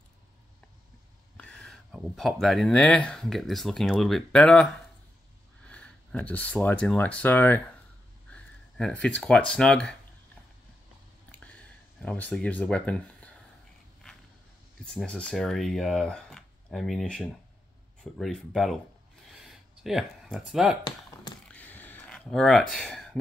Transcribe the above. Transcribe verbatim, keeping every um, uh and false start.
But we'll pop that in there and get this looking a little bit better. That just slides in like so, and it fits quite snug. It obviously gives the weapon its necessary uh, ammunition for, ready for battle. So yeah, that's that. All right.